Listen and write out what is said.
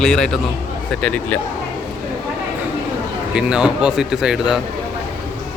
Clear ആയിട്ടൊന്നും set ആയിട്ടില്ല. പിന്നെ ഓപ്പോസിറ്റ് സൈഡ് ഇതാ.